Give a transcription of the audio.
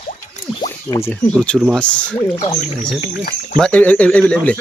এই যে প্রচুর মাছ। এই যে ভাই, এই।